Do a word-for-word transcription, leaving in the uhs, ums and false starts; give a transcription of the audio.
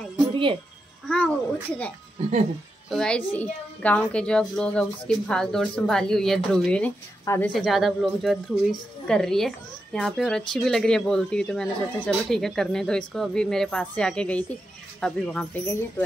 उठ गए? हाँ, वो उठ गए। तो गाइस गांव के जो अब लोग है उसकी भाग दौड़ संभाली हुई है ध्रुवी ने। आधे से ज़्यादा व्लॉग जो है ध्रुवी कर रही है यहाँ पे और अच्छी भी लग रही है बोलती हुई। तो मैंने सोचा चलो ठीक है करने दो इसको। अभी मेरे पास से आके गई थी, अभी वहाँ पे गई है। तो।